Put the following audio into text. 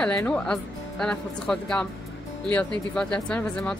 עלינו, אז אנחנו צריכות גם להיות נדיבות לעצמנו, וזה מאוד.